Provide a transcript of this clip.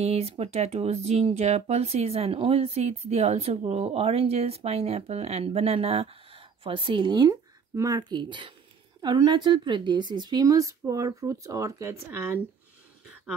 Maize, potatoes, ginger, pulses and oilseeds. They also grow oranges, pineapple and banana for sale in market. Arunachal Pradesh is famous for fruits, orchids and